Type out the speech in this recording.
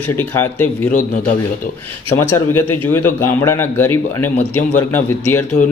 University ખાતે વિરોધ નોંધાવ્યો હતો. સમાચાર વિગતે જોઈએ તો ગામડાના ગરીબ અને મધ્યમ વર્ગના વિદ્યાર્થીઓને.